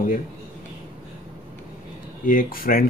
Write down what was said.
हो गया। ये एक फ्रेंड।